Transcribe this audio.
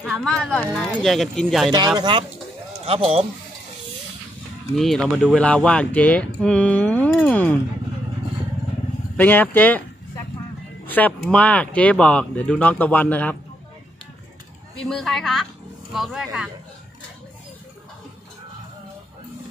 ถามว่าอร่อยไหม แย่งกันกินใหญ่นะครับ นะครับ ครับผม นี่เรามาดูเวลาว่างเจ๊ เป็นไงครับเจ๊ แซ่บมาก แซ่บมากเจ๊บอก เดี๋ยวดูน้องตะวันนะครับ ฝีมือใครคะ บอกด้วยค่ะ